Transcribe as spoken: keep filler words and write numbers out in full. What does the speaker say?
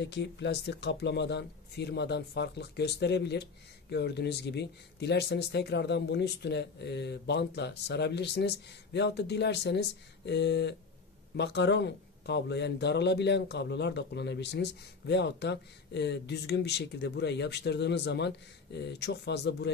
Plastik kaplamadan, firmadan farklılık gösterebilir. Gördüğünüz gibi. Dilerseniz tekrardan bunu üstüne e, bantla sarabilirsiniz. Veyahut da dilerseniz e, makaron kablo, yani daralabilen kablolar da kullanabilirsiniz. Veyahut da e, düzgün bir şekilde burayı yapıştırdığınız zaman e, çok fazla buraya